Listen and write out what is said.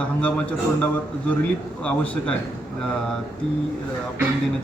हंगामाच्या तोंडावर जो रिलीफ आवश्यक आहे ती आपण देण्याची.